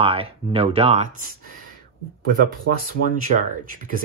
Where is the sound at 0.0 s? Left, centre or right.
Centre.